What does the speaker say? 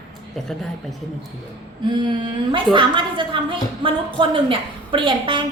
แต่ก็ได้ไปแค่นิดเดียว ไม่สามารถที่จะทำให้มนุษย์คนหนึ่งเนี่ยเปลี่ยนแปลง